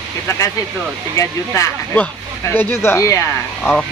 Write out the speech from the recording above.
Kita kasih tuh 3 juta. Wah, 3 juta. Iya.